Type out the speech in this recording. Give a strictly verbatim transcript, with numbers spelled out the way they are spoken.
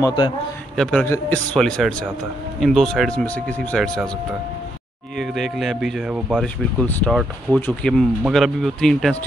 आता है या फिर इस वाली साइड से आता है। इन दो साइड्स में से किसी भी साइड से आ सकता है। ये देख लें, अभी जो है वो बारिश बिल्कुल स्टार्ट हो चुकी है, मगर अभी भी उतनी इंटेंसिटी।